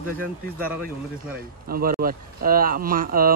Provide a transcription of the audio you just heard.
तीच दाराला घेऊन दिसणार आहे. बरोबर.